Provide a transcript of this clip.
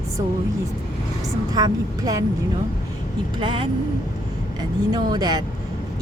So he sometimes he plan, he plan and he know that.